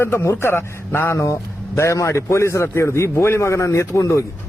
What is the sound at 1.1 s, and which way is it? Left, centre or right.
A man's voice, left.